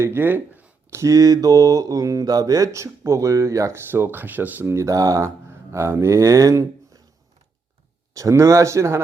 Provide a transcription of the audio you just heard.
에게 기도 응답의 축복을 약속하셨습니다. 아멘. 전능하신 하나님.